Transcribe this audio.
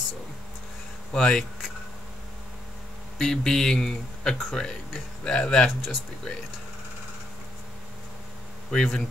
Like, being a Craig. That would just be great. Or even